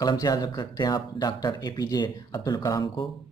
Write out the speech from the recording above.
कलम से याद रख सकते हैं आप डॉक्टर APJ Abdul Kalam को।